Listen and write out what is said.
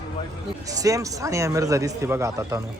Same Sania Mirza दिसते बघा आता तनू.